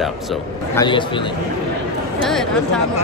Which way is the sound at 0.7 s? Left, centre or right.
Centre.